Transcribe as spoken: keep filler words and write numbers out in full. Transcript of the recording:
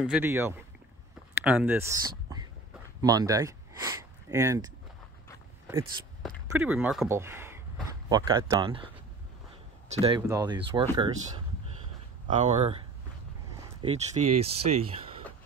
Video on this Monday, and it's pretty remarkable what got done today with all these workers. Our H V A C.